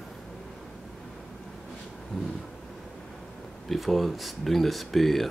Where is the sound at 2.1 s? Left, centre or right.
Centre.